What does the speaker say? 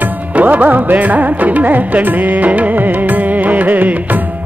கோபம் வேணாம் சின்ன கண்ணு.